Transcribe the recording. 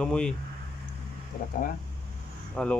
Muy Por acá. A lo.